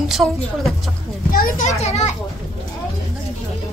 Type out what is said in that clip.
엄청 소리가 작네요. 여기 써있잖아.